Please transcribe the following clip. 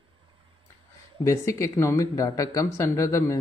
Basic economic data comes under the